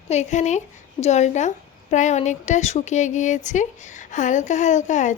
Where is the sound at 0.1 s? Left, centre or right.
Left.